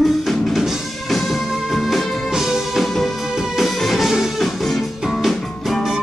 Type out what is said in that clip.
(no speech)